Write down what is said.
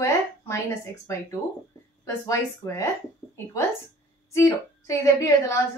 Minus x by 2 plus y square equals 0. So இது எப்படி எழுதலாம்?